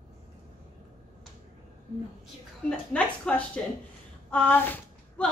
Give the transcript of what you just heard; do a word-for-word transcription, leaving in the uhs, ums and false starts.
No. N- next question. Uh,